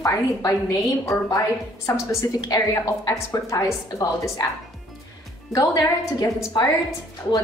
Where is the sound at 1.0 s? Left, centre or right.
Left.